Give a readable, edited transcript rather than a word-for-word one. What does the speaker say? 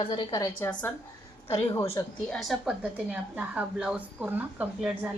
जरी करायची असेल तरी होऊ शकते. अशा पद्धतीने आपला हा ब्लाऊज पूर्ण कंप्लीट झाला.